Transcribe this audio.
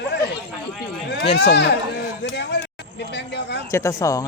เรียนส่งครับ แสดงว่าเป็นแบงค์เดียวครับ 7-2